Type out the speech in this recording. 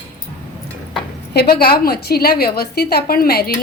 हे बघा, मच्छीला व्यवस्थित आपण मॅरिनेट.